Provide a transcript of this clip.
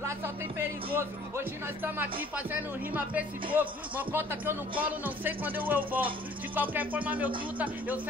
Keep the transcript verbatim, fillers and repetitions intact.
Lá só tem perigoso. Hoje nós estamos aqui fazendo rima pra esse povo. Mocota que eu não colo, não sei quando eu, eu volto. De qualquer forma, meu truta, eu